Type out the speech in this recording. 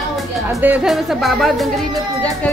और देवघर में सब बाबा डंगरी में पूजा कर।